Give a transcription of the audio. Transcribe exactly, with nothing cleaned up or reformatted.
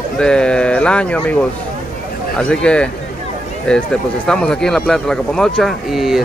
Del año, amigos. Así que este, pues estamos aquí en la playa de Tlacopanocha y.